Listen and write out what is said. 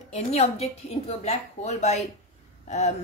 Any object into a black hole by